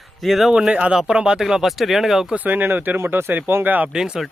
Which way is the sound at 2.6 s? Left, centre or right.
Right.